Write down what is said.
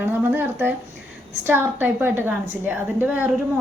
നമ്മൾ നേരത്തെ സ്റ്റാർ ടൈപ്പായിട്ട് കാണിച്ചില്ലേ, അതിന്റെ വേറൊരു.